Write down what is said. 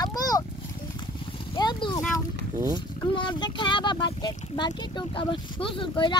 আব্বু, আব্বু, আমি অর্ধেক খাই, আবার বাকি তো আবার গোসল কইরা।